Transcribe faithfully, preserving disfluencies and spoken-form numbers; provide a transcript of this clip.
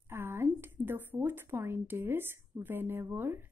And the fourth point is, whenever